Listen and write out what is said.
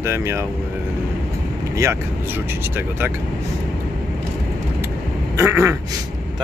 Miał jak zrzucić tego, tak?